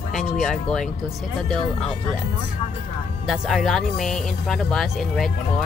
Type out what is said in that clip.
And we are going to Citadel Outlet. That's Arlani May in front of us in red car.